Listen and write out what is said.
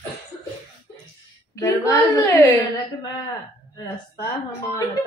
কি করলে? रखना रास्ता हमारा।